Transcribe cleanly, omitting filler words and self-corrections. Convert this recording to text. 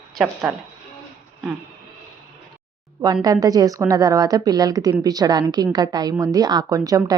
చెప్తాలే. వంట అంతా చేసుకున్న తర్వాత పిల్లలకి తినిపించడానికి ఇంకా టైం ఉంది. ఆ కొంచెం.